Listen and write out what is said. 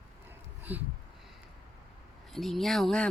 อันนี้เงางาม